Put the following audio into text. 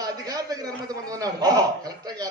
అధికారి దగ్గర అనుమతి పొందమన్నాడు. కలెక్టర్ గారు.